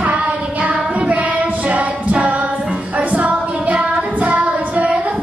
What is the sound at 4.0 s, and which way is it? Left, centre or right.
Child singing, right.